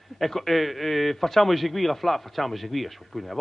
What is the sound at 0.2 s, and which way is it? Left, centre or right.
A man's voice, centre.